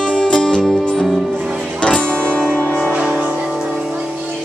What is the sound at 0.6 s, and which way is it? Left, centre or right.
Music, centre.